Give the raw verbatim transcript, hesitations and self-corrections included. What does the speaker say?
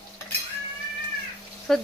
So.